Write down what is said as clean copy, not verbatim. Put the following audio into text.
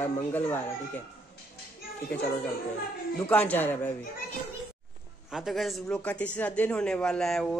मंगलवार है, ठीक है ठीक है, चलो चलते हैं, दुकान जा रहे हैं भाई अभी। हाँ तो गाइस व्लॉग का तीसरा दिन होने वाला है। वो।